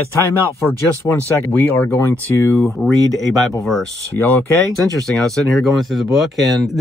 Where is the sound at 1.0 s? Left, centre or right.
Left.